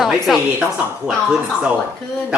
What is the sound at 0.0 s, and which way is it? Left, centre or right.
Speech, centre.